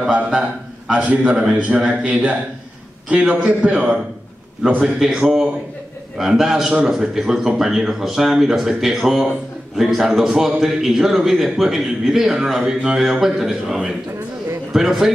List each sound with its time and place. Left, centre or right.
0.1 s a man's voice: right
1.0 s a man's voice: right
4.9 s a man's voice: centre